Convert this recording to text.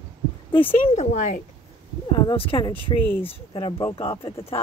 They seem to like those kind of trees that are broke off at the top.